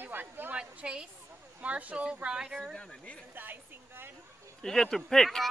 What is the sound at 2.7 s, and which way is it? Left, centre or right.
Speech, centre.